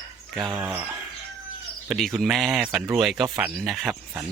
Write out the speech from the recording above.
ก็ พอดีคุณแม่ฝันรวยก็ฝันนะครับฝัน